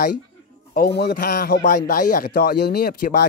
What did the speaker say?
អូមួយក៏ថាហូបបាយដៃអាកញ្ចក់យើងនេះព្យាបាល។